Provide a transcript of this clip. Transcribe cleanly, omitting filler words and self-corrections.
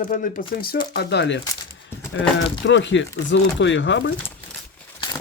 Напевне, по цим все. А далі трохи золотої габи.